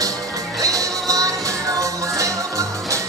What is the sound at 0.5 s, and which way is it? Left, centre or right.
Music, right.